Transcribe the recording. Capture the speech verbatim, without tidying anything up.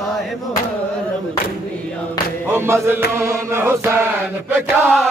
मुहर्रम दुनिया में। ओ मज़लूम हुसैन पे क्या।